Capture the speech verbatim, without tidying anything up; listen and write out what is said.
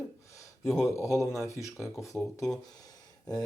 Його головна фішка EcoFlow, то.